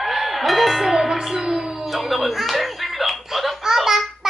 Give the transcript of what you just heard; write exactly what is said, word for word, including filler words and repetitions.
맞았어. 박수. 정답은 X입니다. 맞았습니다. 어, 마,